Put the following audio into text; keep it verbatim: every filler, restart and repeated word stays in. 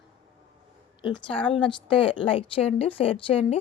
Channel నచ్చితే like చేయండి, share చేయండి.